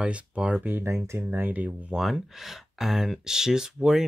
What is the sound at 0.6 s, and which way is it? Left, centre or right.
Speech, right.